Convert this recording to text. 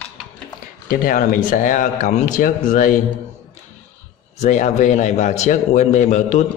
Tiếp theo là mình sẽ cắm chiếc dây AV này vào chiếc USB Bluetooth.